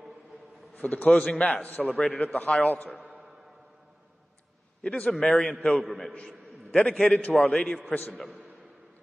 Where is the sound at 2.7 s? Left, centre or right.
Left.